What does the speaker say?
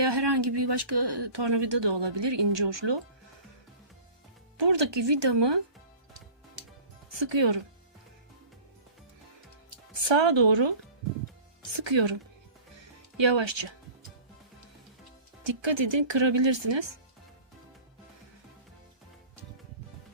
Herhangi bir başka tornavida da olabilir, ince uçlu. Buradaki vidamı sıkıyorum. Sağa doğru sıkıyorum. Yavaşça. Dikkat edin, kırabilirsiniz.